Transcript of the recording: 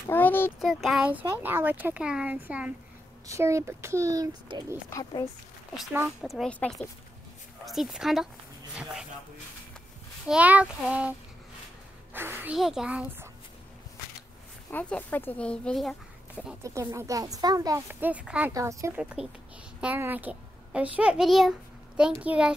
Alrighty, so guys, right now we're checking on some chili piquins. They're these peppers. They're small, but they're really spicy. See this clown doll? So creepy. Yeah, okay. Yeah, guys. That's it for today's video. I have to give my dad's phone back. This clown doll is super creepy, and I like it. It was a short video. Thank you guys.